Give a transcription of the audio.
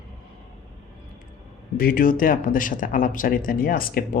ভিডিওতে আপনাদের সাথে আলাপচারিতা নিয়ে আজকের।